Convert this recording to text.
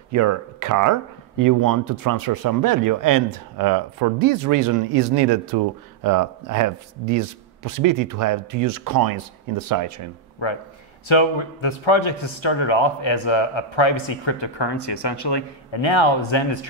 Your car, you want to transfer some value, and for this reason is needed to have this possibility to have to use coins in the sidechain. Right. So this project has started off as a privacy cryptocurrency, essentially, and now Xend is